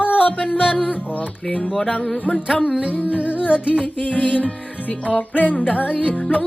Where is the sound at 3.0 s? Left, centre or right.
Right.